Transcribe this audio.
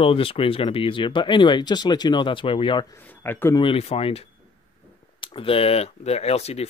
The screen's going to be easier. But anyway, just to let you know, that's where we are. I couldn't really find the LCD.